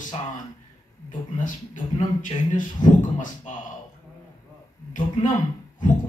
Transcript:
سان۔ دوٚپنم چٲنِس حُکمس باو۔ دوٚپنم حُکمس۔